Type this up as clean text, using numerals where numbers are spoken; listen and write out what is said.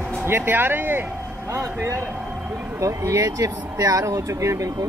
ये तैयार है ये? हाँ तैयार है। तो ये चिप्स तैयार हो चुके हैं बिल्कुल।